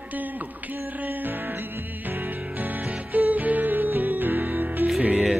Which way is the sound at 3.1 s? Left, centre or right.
Right.